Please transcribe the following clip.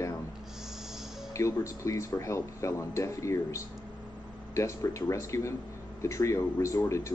Down. Gilbert's pleas for help fell on deaf ears. Desperate to rescue him, the trio resorted to